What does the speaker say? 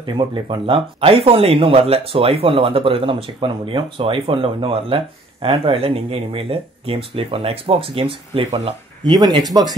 Remote play பண்ணலாம். ஐஃபோனில் இன்னும் வரல. ஸோ ஐஃபோனில் வந்த பிறகு தான் நம்ம செக் பண்ண முடியும். ஸோ ஐஃபோனில் இன்னும் வரல. ஆண்ட்ராய்டில் நீங்கள் இனிமேல் கேம்ஸ் ப்ளே பண்ணலாம், Xbox games play பண்ணலாம். Even Xbox.